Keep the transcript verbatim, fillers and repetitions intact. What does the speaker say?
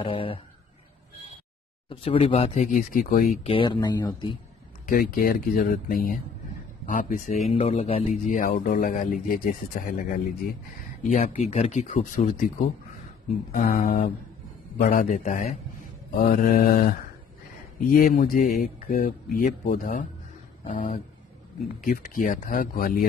और सबसे बड़ी बात है कि इसकी कोई केयर नहीं होती, कोई केयर की ज़रूरत नहीं है। आप इसे इंडोर लगा लीजिए, आउटडोर लगा लीजिए, जैसे चाहे लगा लीजिए। ये आपकी घर की खूबसूरती को बढ़ा देता है। और ये मुझे एक ये पौधा गिफ्ट किया था ग्वालियर।